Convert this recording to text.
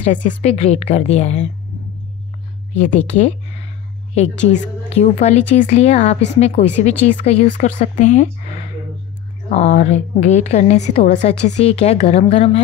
तरह से इस पर ग्रेट कर दिया है। ये देखिए, एक चीज़ क्यूब वाली चीज़ लिया, आप इसमें कोई सी भी चीज़ का यूज़ कर सकते हैं। और ग्रेट करने से थोड़ा सा अच्छे से ये क्या है, गरम गरम है।